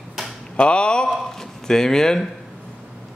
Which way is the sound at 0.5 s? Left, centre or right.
Left.